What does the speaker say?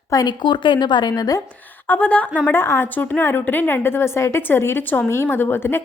പനിക്കൂർക്ക എന്ന് പറയുന്നത്. അപ്പോൾ അതാ നമ്മുടെ ആച്ചൂട്ടിനും അരൂട്ടിനും 2 ദിവസമായിട്ട് ചെറിയൊരു ചുമയും അതുപോലെ തന്നെ